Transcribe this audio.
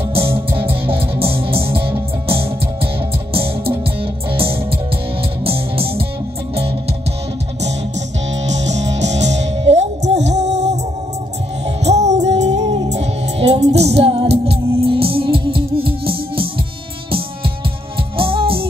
इंतहा हो गई इंतजार की।